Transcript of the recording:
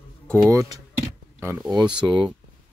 Court and also.